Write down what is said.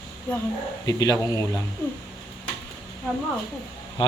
Bakit? Bibili akong ulam. Tama ako. Ha?